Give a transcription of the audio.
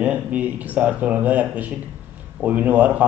Bir iki saat sonra da yaklaşık oyunu var.